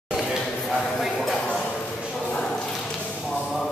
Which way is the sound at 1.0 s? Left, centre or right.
Centre.